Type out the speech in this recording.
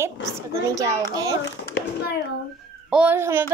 पता नहीं क्या हो गया। और हमारे।